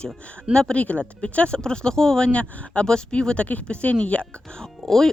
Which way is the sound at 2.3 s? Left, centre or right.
Left.